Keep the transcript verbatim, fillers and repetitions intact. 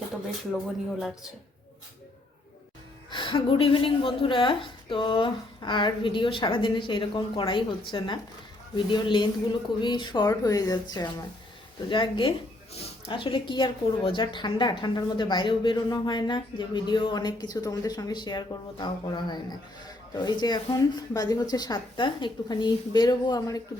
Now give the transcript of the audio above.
তো বেশ লোভনীয় লাগছে। গুড ইভিনিং বন্ধুরা। তো আর ভিডিও সারাদিনে সেই রকম করাই হচ্ছে না, ভিডিওর লেন্থগুলো খুবই শর্ট হয়ে যাচ্ছে আমার। তো যাক গে, আসলে কি আর করবো, যা ঠান্ডা, ঠান্ডার মধ্যে বাইরেও বেরোনো হয় না, যে ভিডিও অনেক কিছু তোমাদের সঙ্গে শেয়ার করব তাও করা হয় না। তো এই যে এখন বাজে হচ্ছে সাতটা, একটুখানি বেরোবো, আমার একটু।